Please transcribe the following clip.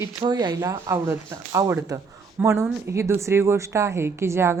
इथं यायला आवडतं. म्हणून ही दुसरी गोष्ट आहे की ज्या.